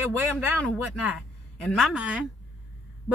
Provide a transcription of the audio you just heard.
Weigh them down or whatnot. In my mind.